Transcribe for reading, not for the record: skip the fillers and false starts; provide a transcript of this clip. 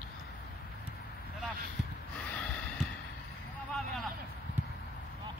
Pelaa. Pelaa vaan vielä.